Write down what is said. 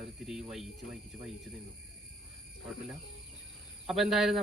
ഇത്തിരി വൈകിച്ച് വൈകിച്ച് വൈകിച്ച് നിന്നു, കുഴപ്പമില്ല. അപ്പോൾ എന്തായാലും.